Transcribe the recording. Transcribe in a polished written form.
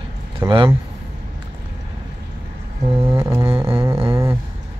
تمام.